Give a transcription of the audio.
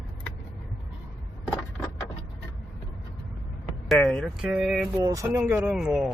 네, 이렇게 뭐 선 연결은 뭐